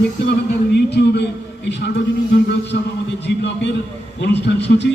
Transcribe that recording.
দেখতে পাবেন তাদের ইউটিউবে এই সার্বজনীন দুর্গোৎসব আমাদের জি ব্লকের অনুষ্ঠান সূচি।